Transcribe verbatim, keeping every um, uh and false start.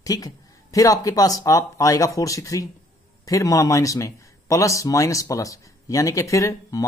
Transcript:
ठीक है। फिर आपके पास आप आएगा four C three, फिर माइनस में plus minus plus, यानी कि फिर।